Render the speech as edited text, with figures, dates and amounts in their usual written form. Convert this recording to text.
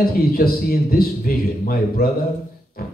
He's just seeing this vision, my brother.